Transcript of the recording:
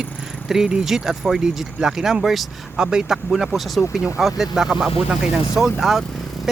3-digit at 4-digit lucky numbers. Abay, takbo na po sa suki yung outlet, baka maabutan kayo ng sold out.